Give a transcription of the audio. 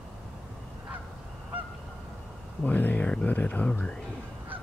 Boy, they are good at hovering.